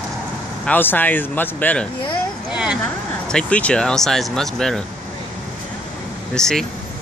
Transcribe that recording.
Outside is much better. Yes, very nice. Take picture outside is much better. You see?